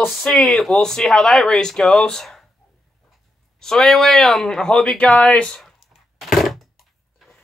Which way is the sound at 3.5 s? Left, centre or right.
Centre.